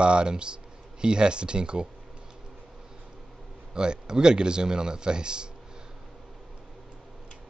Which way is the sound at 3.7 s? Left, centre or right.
Centre.